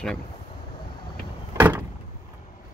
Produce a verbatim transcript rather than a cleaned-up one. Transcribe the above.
Right.